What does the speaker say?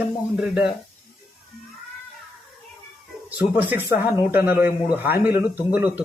Jaganmohan Reddy super 6 సహా 143 హామీలను తుంగలో.